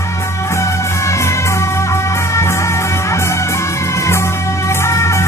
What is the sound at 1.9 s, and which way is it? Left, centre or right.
Music, left.